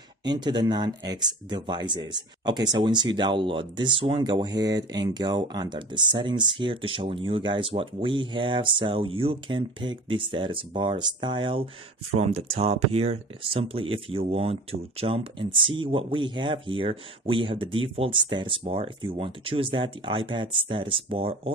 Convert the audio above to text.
into the non-X devices. Okay, so once you download this one, go ahead and go under the settings here to show you guys what we have. So you can pick the status bar style from the top here. Simply, if you want to jump and see what we have here, we have the default status bar if you want to choose that, the iPad status bar,